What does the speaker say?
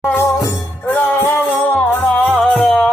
Ram.